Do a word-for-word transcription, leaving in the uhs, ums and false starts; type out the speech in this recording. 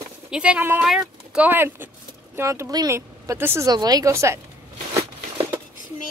You think I'm a liar? Go ahead. You don't have to believe me. But this is a Lego set.